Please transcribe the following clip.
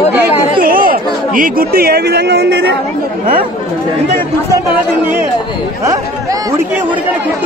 ఈ గుడ్డు ఏ విధంగా ఉంది ఇది? ఇంతగా గుడ్డు అంటారా దీన్ని? ఉడికి ఉడికని గుడ్డు.